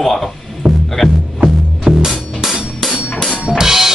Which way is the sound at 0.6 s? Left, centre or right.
Right.